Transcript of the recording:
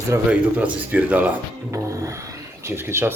Zdrawia i do pracy spierdala. Ciężkie czasy.